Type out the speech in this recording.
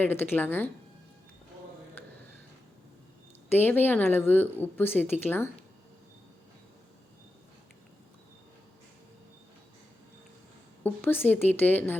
எடுத்துக்கலாங்க. தேவையான அளவு உப்பு சேர்த்திக்கலாம். உப்பு சேர்த்திட்டு.